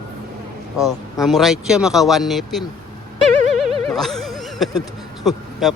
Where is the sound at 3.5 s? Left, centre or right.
Centre.